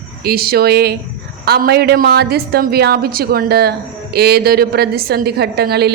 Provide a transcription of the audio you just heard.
ഈശോയെ, അമ്മയുടെ മാധ്യസ്ഥം വ്യാപിച്ചുകൊണ്ട് ഏതൊരു പ്രതിസന്ധി ഘട്ടങ്ങളിലും.